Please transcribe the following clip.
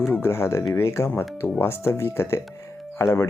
ಗುರುಗ್ರಹದ ವಿವೇಕ ಮತ್ತು ವಾಸ್ತವಿಕತೆ.